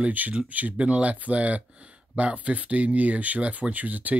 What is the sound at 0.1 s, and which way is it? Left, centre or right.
Speech, right.